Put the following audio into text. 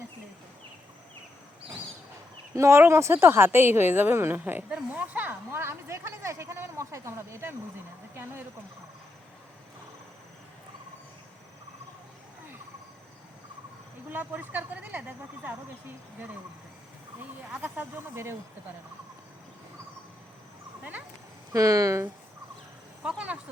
নরম আছে তো, হাতেই হয়ে যাবে মনে হয়। এদের মশা, আমি যেখানে যাই সেখানে আমার মশাই কামড়াবে, এটা আমি বুঝি না যে কেন এরকম হয়। এগুলা পরিষ্কার করে দিলে দেখবা কি যে আরো বেশি বেড়ে উঠবে, এই আগাছার জন্য বেড়ে উঠতে পারে না, তাই না? হুম। কখন আসছো?